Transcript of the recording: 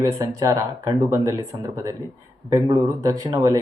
ಸಂಚಾರ ಕಂಡುಬಂದಲ್ಲಿ ಸಂದರ್ಭದಲ್ಲಿ ಬೆಂಗಳೂರು ದಕ್ಷಿಣ ವಲಯ.